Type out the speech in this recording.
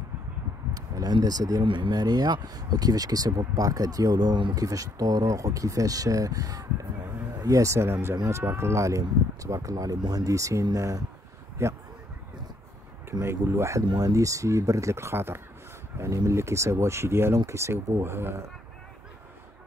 الهندسة ديالهم المعمارية وكيفاش كيصيبوا الباركات ديالهم وكيفاش الطرق وكيفاش يا سلام زعما تبارك الله عليهم، تبارك الله عليهم مهندسين. يا كما يقول الواحد مهندس يبرد لك الخاطر، يعني ملي كيصيبوا هادشي ديالهم كيصيبوه.